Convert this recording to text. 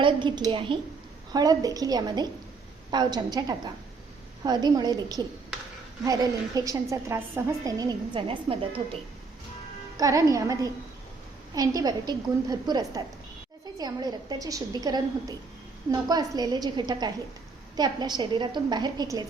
हळद घेतली आहे. हळद देखील यामध्ये पाव चमचा टाका. हळदीमुळे देखील व्हायरल इन्फेक्शनचा त्रास सहजतेने निघून जाण्यास मदत होते, कारण यामध्ये अँटीबायोटिक गुण भरपूर असतात. तसेच यामुळे रक्ताचे शुद्धीकरण होते. नको असलेले जे घटक आहेत ते आपल्या शरीरातून बाहेर फेकले.